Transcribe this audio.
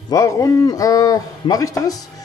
Warum mache ich das?